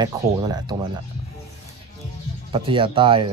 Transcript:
มคโครนั่นแหละตรงนั้นอะ พัทยาใต้